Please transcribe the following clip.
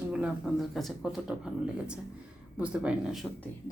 আপনাদের কাছে কতটা ভালো লেগেছে বুঝতে পারি না সত্যি।